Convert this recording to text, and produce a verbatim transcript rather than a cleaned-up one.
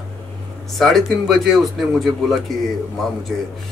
साढ़े तीन बजे उसने मुझे बोला कि माँ मुझे।